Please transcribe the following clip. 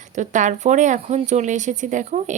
তো তারপরে এখন চলে এসেছি দেখো।